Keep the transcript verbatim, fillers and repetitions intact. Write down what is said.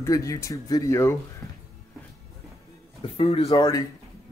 Good YouTube video. The food is already